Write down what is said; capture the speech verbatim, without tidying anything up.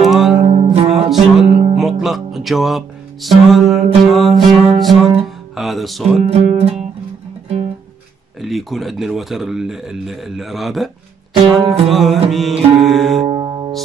صول فا صول مطلق جواب صول صول صول صول. هذا صول اللي يكون عندنا الوتر الرابع، صول فا مي ري.